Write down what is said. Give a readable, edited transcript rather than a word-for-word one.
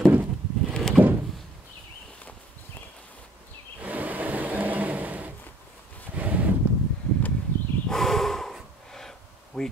We